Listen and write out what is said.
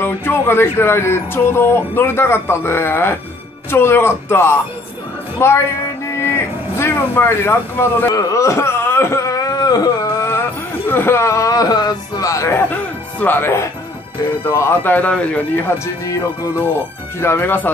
強化できてないんで、ちょうど乗りたかったんでね。ちょうどよかった。前に、ずいぶん前にランクマのね、すまねえ、すまねえ。与えダメージが2826の火ダメが